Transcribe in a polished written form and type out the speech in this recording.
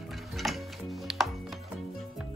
(no speech)